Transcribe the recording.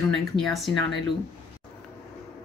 Ունենք միասին անելու։